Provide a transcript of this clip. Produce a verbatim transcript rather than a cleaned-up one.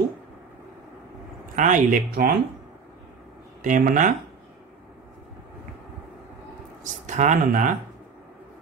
આ ઇલેક્ટ્રોન તેમના સ્થાનના.